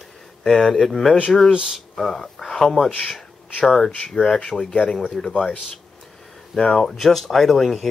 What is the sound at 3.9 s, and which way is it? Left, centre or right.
Speech, left.